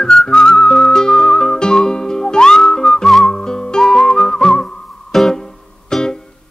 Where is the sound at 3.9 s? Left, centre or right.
Centre.